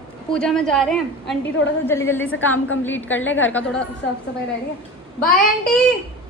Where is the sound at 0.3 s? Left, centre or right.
Centre.